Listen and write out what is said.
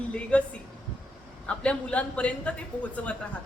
Legacy आपल्या मुलांपर्यंत ते पोहोचवत राहतात.